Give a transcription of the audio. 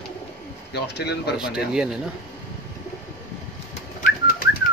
ये Australian bourbon है। Australian है ना।